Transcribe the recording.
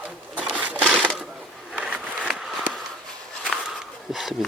했습니다.